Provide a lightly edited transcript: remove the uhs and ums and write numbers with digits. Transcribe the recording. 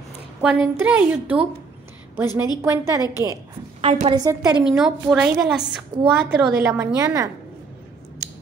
Cuando entré a YouTube, pues me di cuenta de que al parecer terminó por ahí de las 4 de la mañana.